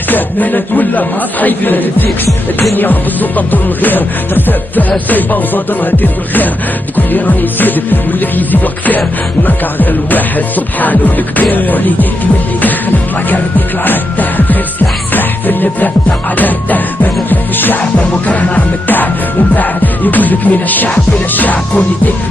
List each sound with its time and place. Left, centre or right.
0.1 s music: left
13.3 s music: left